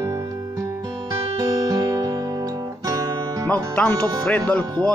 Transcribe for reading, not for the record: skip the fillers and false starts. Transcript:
Ma ho tanto freddo al cuore.